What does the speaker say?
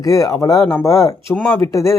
அவளை நம்ம சும்மா விட்டதே.